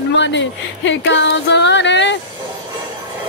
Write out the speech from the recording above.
Money. Here comes the money.